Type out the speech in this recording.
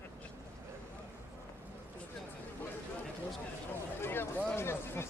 Правильно.